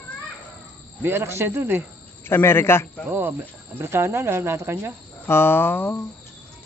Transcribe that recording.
May anak siya dun eh. Sa Amerika. Oo, oh, Amerikana na, nasa kanya. Oh.